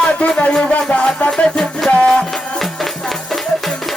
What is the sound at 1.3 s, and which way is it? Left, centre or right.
Music, centre.